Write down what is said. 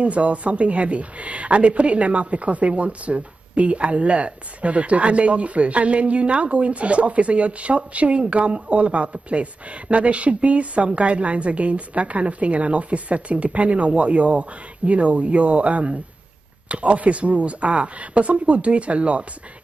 Or something heavy, and they put it in their mouth because they want to be alert. No, they've taken stockfish. And then you now go into the office and you're chewing gum all about the place. Now there should be some guidelines against that kind of thing in an office setting, depending on what your office rules are. But some people do it a lot.